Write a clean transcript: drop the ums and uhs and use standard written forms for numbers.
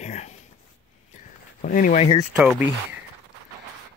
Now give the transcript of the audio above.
So anyway, here's Toby.